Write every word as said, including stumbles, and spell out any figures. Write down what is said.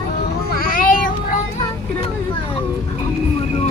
ម៉ែរង។